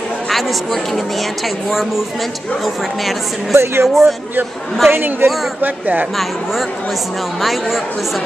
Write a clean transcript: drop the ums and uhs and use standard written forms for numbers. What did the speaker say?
I was working in the anti-war movement over at Madison, Wisconsin. But your work, your painting didn't reflect that. My work was, no, my work was